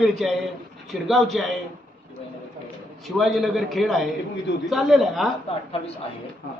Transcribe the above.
आहे, शिरगावचे आहे, शिवाजीनगर खेड आहे, चाललेलं आहे. हा. आता 28 आहे.